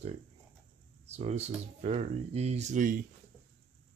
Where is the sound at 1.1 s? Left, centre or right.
Right.